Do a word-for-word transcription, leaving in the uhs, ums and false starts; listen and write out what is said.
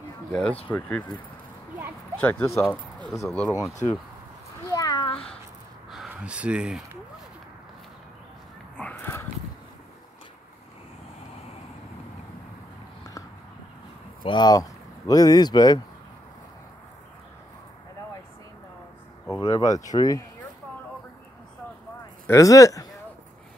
Yeah, this is pretty creepy. Yeah. Check this out. There's a little one too. Yeah. Let's see. Wow. Look at these, babe. I know, I seen those. Over there by the tree. Man, your phone overheating, so is mine. Is it? Yep.